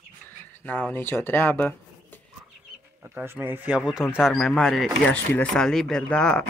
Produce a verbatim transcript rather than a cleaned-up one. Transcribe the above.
N-au nicio treabă. Dacă aș mai fi avut un țarc mai mare, i-aș fi lăsat liber, dar.